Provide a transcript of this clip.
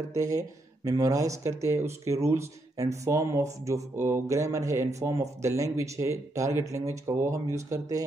करते हैं, मेमोराइज करते हैं उसके rules and form of जो ग्रामर है and form of the language है टारगेट लैंग्वेज का, वो हम यूज़ करते हैं।